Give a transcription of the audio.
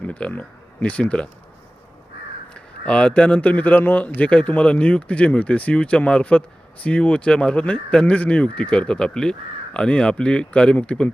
मित्रांनो, निश्चिंत राहा. त्यानंतर मित्रांनो, जे काही तुम्हाला नियुक्ती जे मिळते सीईओच्या मार्फत, सीईओच्या मार्फत नाही, त्यांनीच नियुक्ती करतात आपली आणि आपली कार्यमुक्ती पण.